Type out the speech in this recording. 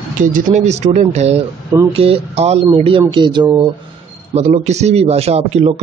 के जितने भी स्टूडेंट हैं उनके ऑल मीडियम के जो मतलब किसी भी भाषा आपकी लोकल।